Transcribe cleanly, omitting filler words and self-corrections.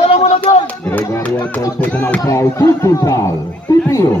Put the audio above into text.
Gregorio, third personal foul, 2 foul. PPO.